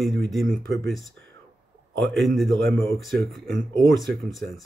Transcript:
Redeeming purpose in the dilemma or circumstance.